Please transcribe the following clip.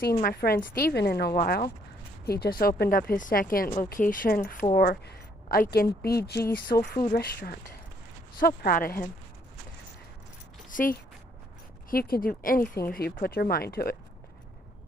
Seen my friend Steven in a while. He just opened up his second location for Ike and BG Soul Food Restaurant. So proud of him. See, you can do anything if you put your mind to it.